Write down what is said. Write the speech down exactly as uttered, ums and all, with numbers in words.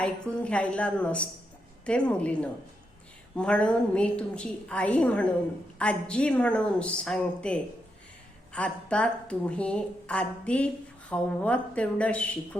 ऐकून घ्यायला नसते मुलीनं. म्हणून मी तुमची आई म्हणून, आजी म्हणून सांगते, आता तुम्ही आधी हवं तेवढं शिकून.